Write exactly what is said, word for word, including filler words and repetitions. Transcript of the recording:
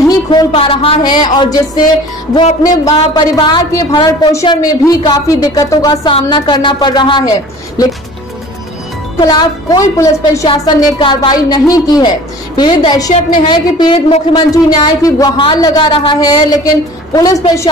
नहीं खोल पा रहा है और जिससे वो अपने परिवार के भरण पोषण में भी काफी दिक्कतों का सामना करना पड़ रहा है। लेकिन खिलाफ कोई पुलिस प्रशासन ने कार्रवाई नहीं की है। पीड़ित दहशत में है कि पीड़ित मुख्यमंत्री न्याय की गुहार लगा रहा है, लेकिन पुलिस प्रशासन।